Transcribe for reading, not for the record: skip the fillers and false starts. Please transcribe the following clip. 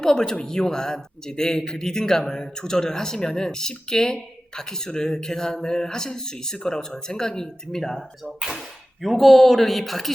좀 이용한 이제 내 그 리듬감을 조절을 하시면은 쉽게 바퀴수를 계산을 하실 수 있을 거라고 저는 생각이 듭니다. 그래서 요거를 이 바퀴